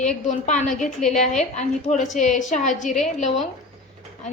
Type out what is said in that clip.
एक दोन पानं घेतलेले आहेत आणि थोडेसे शहाजिरे, लवंग. आणि